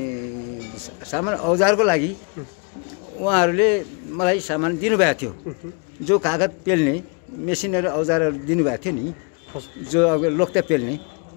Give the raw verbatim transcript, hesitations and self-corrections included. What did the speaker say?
सामान औजारको लागि उहाँहरूले मलाई सामान दिनुभएको थियो। जो कागज पेल्ने मेसिनहरू औजारहरू दिनुभएको थियो नि, जो अब लोक्ता पेल्ने।